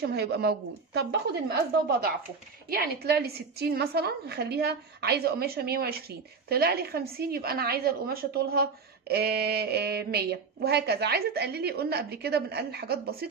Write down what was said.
هيبقى موجود. طب باخد المقاس ده وبضعفه، يعني طلع لي 60 مثلا هخليها عايزه قماشة 120، طلع لي 50 يبقى أنا عايزه القماشه طولها 100، وهكذا. عايزه تقللي، قلنا قبل كده بنقلل حاجات بسيطة.